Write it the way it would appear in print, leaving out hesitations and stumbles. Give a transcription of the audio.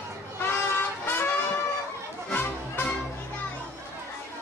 (no speech)